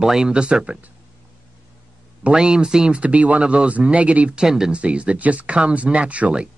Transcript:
Blame the serpent. Blame seems to be one of those negative tendencies that just comes naturally.